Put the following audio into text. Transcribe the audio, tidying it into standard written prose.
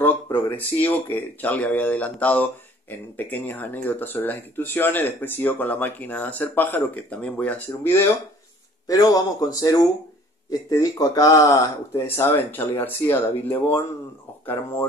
Rock progresivo que Charly había adelantado en pequeñas anécdotas sobre las instituciones. Después siguió con La máquina de hacer pájaro, que también voy a hacer un video. Pero vamos con Serú. Este disco acá, ustedes saben, Charly García, David Lebón, Oscar Moro.